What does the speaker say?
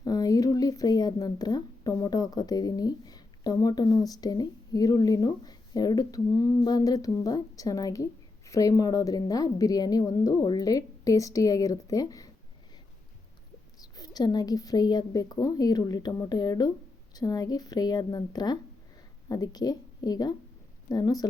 ಈರುಳ್ಳಿ ಫ್ರೈ ಆದ ನಂತರ ಟೊಮೊಟೊ ಹಾಕೋತಾಯಿದ್ದೀನಿ. ಟೊಮೊಟೊನೂ ಅಷ್ಟೇ, ಈರುಳ್ಳಿನೂ ಎರಡು ತುಂಬ ಅಂದರೆ ತುಂಬ ಚೆನ್ನಾಗಿ ಫ್ರೈ ಮಾಡೋದ್ರಿಂದ ಬಿರಿಯಾನಿ ಒಂದು ಒಳ್ಳೆ ಟೇಸ್ಟಿಯಾಗಿರುತ್ತೆ. ಚೆನ್ನಾಗಿ ಫ್ರೈ ಆಗಬೇಕು. ಈರುಳ್ಳಿ ಟೊಮೊಟೊ ಎರಡು ಚೆನ್ನಾಗಿ ಫ್ರೈ ಆದ ನಂತರ ಅದಕ್ಕೆ ಈಗ ನಾನು ಸ್ವಲ್ಪ.